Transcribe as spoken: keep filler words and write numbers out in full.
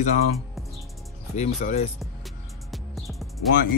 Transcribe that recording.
On. Feel me? So that's one.